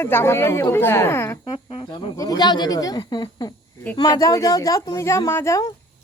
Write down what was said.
জামা কাপড় তুলিস না। যাও জেঠি যাও। মা যাও যাও যাও, তুমি যাও, মা যাও।